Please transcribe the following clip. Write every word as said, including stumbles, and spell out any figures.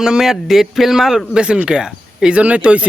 মেয়ের date fail মাল বেচুন কে, এই জন্যই তো হইছে।